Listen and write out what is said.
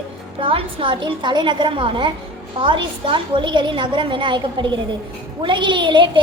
France நாட்டின் தலைநகரமான Paris தான் ஒலிகளின் நகரம் என அழைக்கப்படுகிறது. உலகிலேயே.